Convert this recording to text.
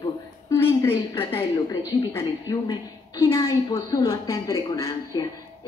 Mentre il fratello precipita nel fiume, Kinai può solo attendere con ansia.